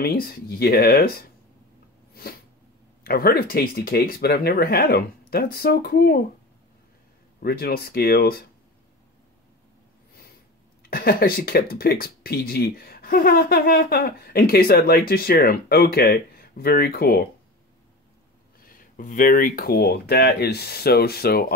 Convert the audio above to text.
Yes. I've heard of Tastykakes, but I've never had them. That's so cool. Original scales. She kept the pics PG. In case I'd like to share them. Okay. Very cool. Very cool. That is so, so